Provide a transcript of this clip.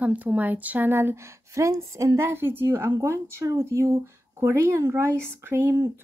Welcome to my channel. Friends, in that video I'm going to share with you Korean rice cream.